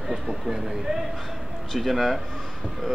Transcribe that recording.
Jako spokojený? Určitě ne.